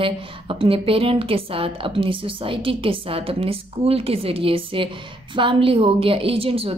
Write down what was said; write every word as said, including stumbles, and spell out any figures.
अपने पेरेंट के साथ, अपनी सोसाइटी के साथ, अपने स्कूल के ज़रिए से, फैमिली हो गया, एजेंट्स।